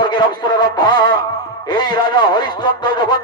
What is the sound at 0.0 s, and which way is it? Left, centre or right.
A man's voice, centre.